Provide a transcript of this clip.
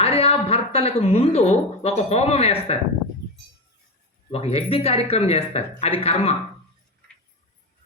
భార్యాభర్తలకు ముందు ఒక హోమం వేస్తారు, ఒక యజ్ఞ కార్యక్రమం చేస్తారు, అది కర్మ.